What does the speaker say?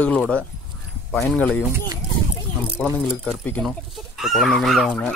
பயன்களையும் நம்ம குழந்தைங்களுக்கு கற்பிக்கணும். இப்போ குழந்தைங்க தான் அவங்க.